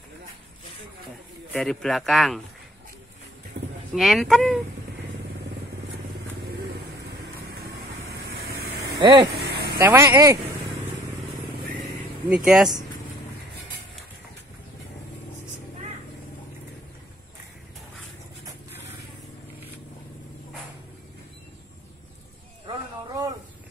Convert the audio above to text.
Dari belakang. Ngenten. Cewek. Ini guys.